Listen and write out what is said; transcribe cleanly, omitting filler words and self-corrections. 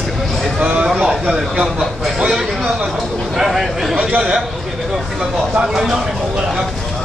再嚟，我有影響啊！我再嚟啊！咁樣你冇㗎啦。